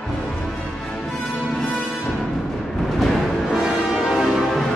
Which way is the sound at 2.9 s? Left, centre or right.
Centre.